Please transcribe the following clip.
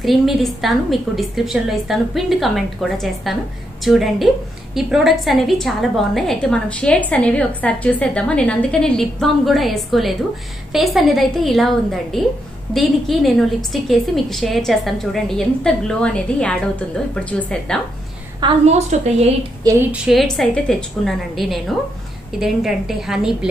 Screen మీద ఇస్తాను, మీకు డిస్క్రిప్షన్లో ఇస్తాను, పిన్డ్ కమెంట్ కూడా చేస్తాను, చూడండి. ఈ ప్రోడక్ట్స్ అనేవి చాలా బాగున్నాయి. అయితే మనం షేడ్స్ అనేవి ఒకసారి చూసేద్దామా. నేను అందుకనే లిప్ బామ్ కూడా వేసుకోలేదు. ఫేస్ అనేది అయితే ఇలా ఉందండి. దీనికి నేను లిప్స్టిక్ వేసి మీకు షేర్ చేస్తాను, చూడండి ఎంత గ్లో అనేది యాడ్ అవుతుందో ఇప్పుడు చూసేద్దాం. ఆల్మోస్ట్ ఒక 8 షేడ్స్ అయితే తెచ్చుకున్నానండి నేను. ఇదేంటంటే హనీ.